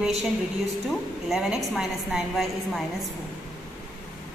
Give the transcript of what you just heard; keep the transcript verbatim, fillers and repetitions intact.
Equation reduced to eleven x minus nine y is minus four.